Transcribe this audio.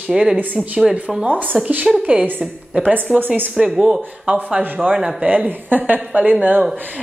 Cheiro, ele sentiu, ele falou: nossa, que cheiro que é esse? Parece que você esfregou alfajor na pele. Falei: não,